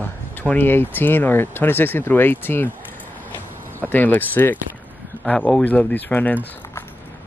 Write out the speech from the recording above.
2018 or 2016 through 18. I think it looks sick. I've always loved these front ends.